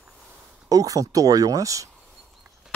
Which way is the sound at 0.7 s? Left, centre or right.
Right.